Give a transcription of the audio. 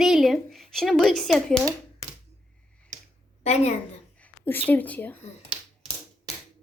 Değilim. Şimdi bu ikisi yapıyor. Ben yendim. Üçte bitiyor.